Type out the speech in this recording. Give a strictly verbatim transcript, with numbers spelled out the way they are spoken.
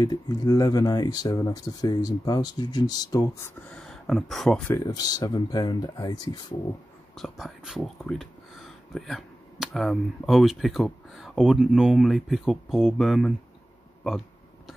eleven eighty-seven after fees and postage and stuff, and a profit of seven pound eighty-four because I paid four quid. But yeah, um, I always pick up, I wouldn't normally pick up Paul Berman. I